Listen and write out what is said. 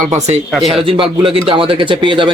Bulb আছে, এই halogen বাল্বগুলো কিন্তু আমাদের কাছে পেয়ে যাবেন।